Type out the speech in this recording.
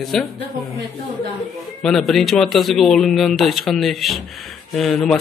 Bizda hokimiyatda odam bor. Mana birinchi martasiga olinganda hech qanday nima.